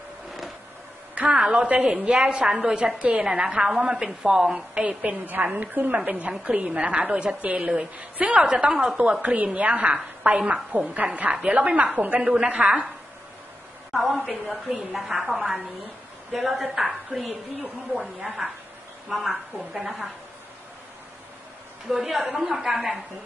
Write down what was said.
ค่ะเราจะเห็นแยกชั้นโดยชัดเจนนะคะ ว่ามันเป็นฟองเป็นชั้นขึ้นมันเป็นชั้นครีมนะคะ โดยชัดเจนเลย ซึ่งเราจะต้องเอาตัวครีมนี้ค่ะ ไปหมักผมกันค่ะ เดี๋ยวเราไปหมักผมกันดูนะคะ เพราะว่ามันเป็นเนื้อครีมนะคะ ประมาณนี้ เดี๋ยวเราจะตักครีมที่อยู่ข้างบนนี้ค่ะ มาหมักผมกันนะคะ โดยที่เราจะต้องทำการแบ่งผม